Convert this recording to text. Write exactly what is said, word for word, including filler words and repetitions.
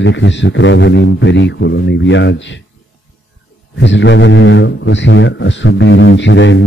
Che si trovano in pericolo nei viaggi, che si trovano così a subire incidenti.